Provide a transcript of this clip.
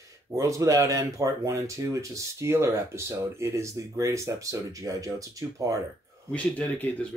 Worlds Without End Part 1 and 2, which is Steeler episode. It is the greatest episode of G.I. Joe. It's a two-parter. We should dedicate this.